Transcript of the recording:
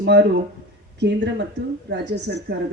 ಸುಮಾರು ಕೇಂದ್ರ ಮತ್ತು ರಾಜ್ಯ ಸರ್ಕಾರದ.